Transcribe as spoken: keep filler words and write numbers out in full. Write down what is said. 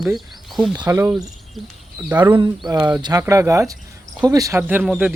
খুব ভালো দারুণ ঝাঁকড়া গাছ, খুবই সাধ্যের মধ্যে।